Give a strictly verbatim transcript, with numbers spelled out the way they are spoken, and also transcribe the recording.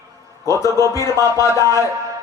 কত গভীর মাপা যায়?